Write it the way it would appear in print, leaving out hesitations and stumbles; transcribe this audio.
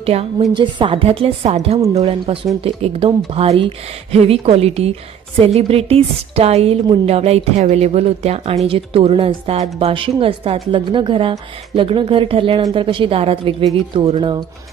म्हणजे साध्यातल्या साध्या मुंडवळ्यांपासून ते एकदम भारी heavy quality celebrity style मुंडावळ्या इथे अवेलेबल होत्या. आणि जे तोरणं असतात, बाशिंग असतात, लग्नघर ठरल्यानंतर कशी दारात वेगवेगळी तोरणं.